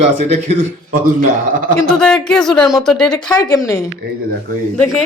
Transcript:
গাছ, এটা খেজুর ফল না। কিন্তু খেজুরের মতো এটা খায় কেমনে? এই যে দেখো, এই দেখি।